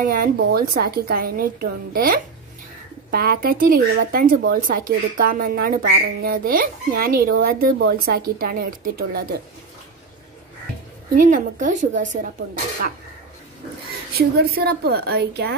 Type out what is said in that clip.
ഞാൻ ബോൾസ് ആക്കി കഴിഞ്ഞിട്ടുണ്ട്. പാക്കറ്റിൽ 25 ബോൾസ് ആക്കി എടുക്കാമെന്നാണ് പറഞ്ഞത്. ഞാൻ 20 ബോൾസ് ആക്കിയിട്ടാണ് എടുത്തിട്ടുള്ളത്. ഇനി നമുക്ക് ഷുഗർ സിറപ്പ് ഉണ്ടാക്കാം. ഷുഗർ സിറപ്പ് ഒഴിക്കാൻ.